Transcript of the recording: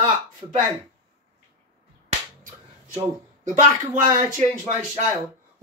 That for Ben. So the back of why I changed my style.